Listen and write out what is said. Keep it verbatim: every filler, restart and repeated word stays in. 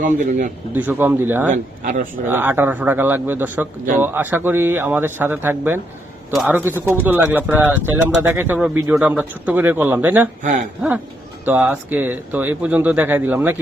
কম দিলাম যান। দুইশো কম দিলে, হ্যাঁ। যান, আঠারোশো টাকা যান। আঠারোশো টাকা লাগবে দর্শক। তো আশা করি আমাদের সাথে থাকবেন। তো আরো কিছু কবুতর লাগলে আপনারা চাইলে আমরা দেখাইতে পারবো। ভিডিওটা আমরা ছোট্ট করে করলাম, তাই না? হ্যাঁ। হ্যাঁ, তো আজকে তো এই পর্যন্ত দেখাই দিলাম নাকি?